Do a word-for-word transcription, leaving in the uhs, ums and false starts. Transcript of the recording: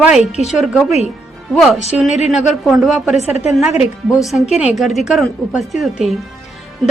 वाळे, किशोर गवळी व शिवनेरी नगर कोंढवा परिसरातील नागरिक बहुसंख्येने गर्दी करून उपस्थित होते.